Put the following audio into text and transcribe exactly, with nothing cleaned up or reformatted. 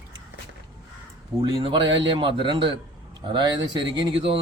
പുളി എന്ന് പറയാനില്ലേ, മധുരമുണ്ട്. അതായത് ശരിക്കും എനിക്ക് തോന്നുന്നു.